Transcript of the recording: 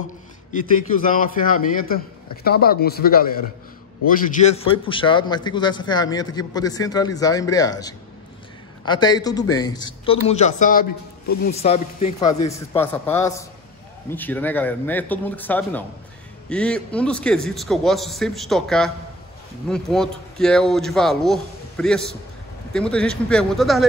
E tem que usar uma ferramenta. Aqui tá uma bagunça, viu, galera? Hoje o dia foi puxado, mas tem que usar essa ferramenta aqui para poder centralizar a embreagem. Até aí tudo bem. Todo mundo já sabe, todo mundo sabe que tem que fazer esse passo a passo. Mentira, né, galera? Não é todo mundo que sabe, não. E um dos quesitos que eu gosto sempre de tocar num ponto, que é o de valor, preço. Tem muita gente que me pergunta: Darley,